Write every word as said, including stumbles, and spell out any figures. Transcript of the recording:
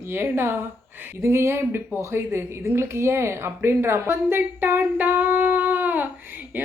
ஏடா இதுங்க ஏன் இப்படி புகையுது, இதுங்களுக்கு ஏன் அப்படின்ற வந்துட்டான்டா.